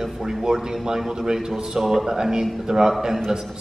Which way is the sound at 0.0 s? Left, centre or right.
Centre.